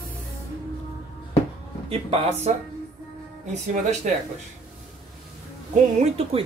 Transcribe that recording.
E passa em cima das teclas. Com muito cuidado.